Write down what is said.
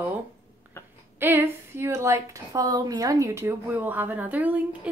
If you would like to follow me on YouTube, we will have another link.